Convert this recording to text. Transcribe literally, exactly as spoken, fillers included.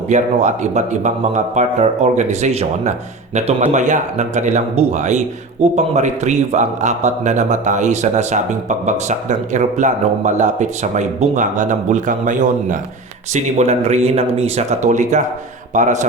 Gobyerno at iba't ibang mga partner organization na tumaya ng kanilang buhay upang ma-retrieve ang apat na namatay sa nasabing pagbagsak ng eroplano malapit sa may bunganga ng Bulkang Mayon. Sinimulan rin ang Misa Katolika para sa